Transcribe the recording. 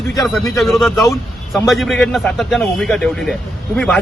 विचारसरणीच्या विरोधात जाऊन संभाजी ब्रिगेडनं सातत्यानं भूमिका ठेवलेली आहे. तुम्ही.